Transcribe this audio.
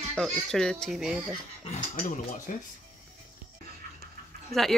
Oh, you've turned the TV over. I don't want to watch this. Is that your